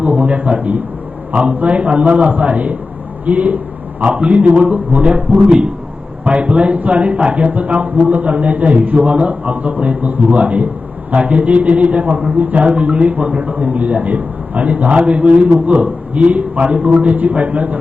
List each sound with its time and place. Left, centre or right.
0.0 s a man's voice: right